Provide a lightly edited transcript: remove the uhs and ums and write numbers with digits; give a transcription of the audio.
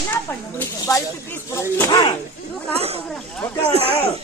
என்ன பண்ண? Bulb piece. உட்காரு.